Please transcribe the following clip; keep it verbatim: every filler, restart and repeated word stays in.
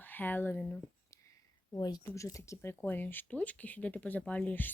Хеллоуіну. Ось дуже такі прикольні штучки. Сюди типу запалюєш.